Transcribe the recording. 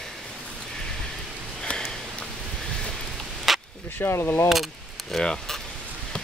Take a shot of the log. Yeah.